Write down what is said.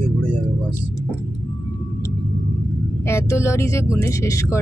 ঘুরে যাবে বাস। এত লরি যে গুনে শেষ করা।